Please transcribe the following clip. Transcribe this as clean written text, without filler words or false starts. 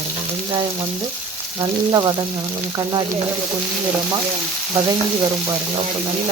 வெங்காயம் வந்து நல்லா வதங்கணும். கொஞ்சம் கண்ணாடி மாதிரி பொன்னிறமாக வதங்கி வரும் பாருங்கள். அப்போ நல்லா.